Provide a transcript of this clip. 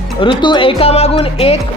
ऋतू एकामागून एक.